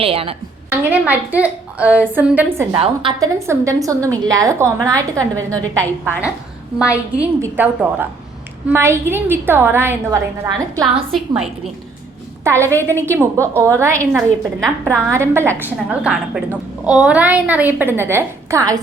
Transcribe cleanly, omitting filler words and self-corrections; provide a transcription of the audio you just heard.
ആണ്. അങ്ങനെ മറ്റ് സിംറ്റംസ് ഉണ്ടാവും. അത്തരം സിംറ്റംസ് ഒന്നും ഇല്ലാതെ കോമൺ ആയിട്ട് കണ്ടുവരുന്ന ഒരു ടൈപ്പാണ് migraine without aura. Migraine with aura എന്ന് പറയുന്നതാണ് ക്ലാസിക് മൈഗ്രീൻ. തലവേദനയ്ക്ക് മുമ്പ് ഓറ എന്നറിയപ്പെടുന്ന പ്രാരംഭ ലക്ഷണങ്ങൾ കാണപ്പെടുന്നു. ഓറ എന്നറിയപ്പെടുന്നത് കാഴ്ച.